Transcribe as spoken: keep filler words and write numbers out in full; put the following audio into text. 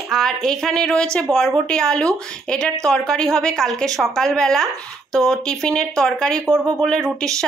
আর এখানে রয়েছে বরবটি আলু, এটার তরকারি হবে কালকে সকালবেলা। তো টিফিনের তরকারি করব বলে রুটির সাথে।